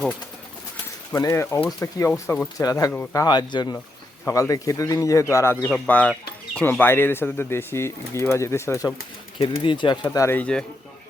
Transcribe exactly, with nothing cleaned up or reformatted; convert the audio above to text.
মানে অবস্থা কি অবস্থা করছে এরা দেখো খাওয়ার জন্য। সকাল থেকে খেতে দিইনি যেহেতু, আর আজকে সব বাইরে এদের সাথে তো দেশি গিরিবাজ এদের সাথে সব খেতে দিয়েছি একসাথে। আর এই যে।